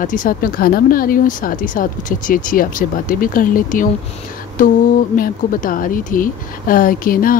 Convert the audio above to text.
साथ ही साथ मैं खाना बना रही हूँ, साथ ही साथ कुछ अच्छी अच्छी आपसे बातें भी कर लेती हूँ। तो मैं आपको बता रही थी कि ना।